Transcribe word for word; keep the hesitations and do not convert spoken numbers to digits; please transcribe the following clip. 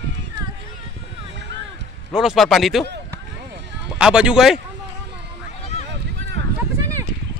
Lolos Parpan itu? Aba juga eh?